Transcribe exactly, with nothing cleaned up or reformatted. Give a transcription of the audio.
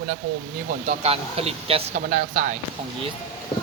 อุณหภูมิมีผลต่อการผลิตแก๊สคาร์บอนไดออกไซด์ของยีสต์